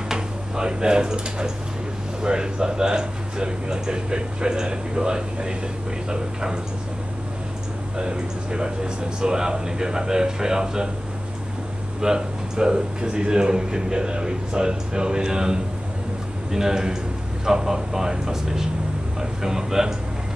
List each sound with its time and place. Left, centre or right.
0.1 s a man's voice: right
8.0 s a man's voice: right
12.0 s a man's voice: right